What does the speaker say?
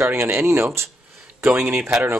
Starting on any note, going in a pattern of